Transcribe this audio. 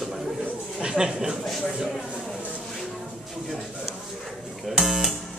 Okay.